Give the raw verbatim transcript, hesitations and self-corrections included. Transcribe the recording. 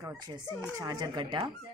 వచ్చేసి చార్జర్ గడ్డ.